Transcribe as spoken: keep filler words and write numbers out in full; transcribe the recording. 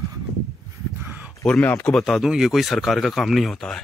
और मैं आपको बता दूं, ये कोई सरकार का काम नहीं होता है।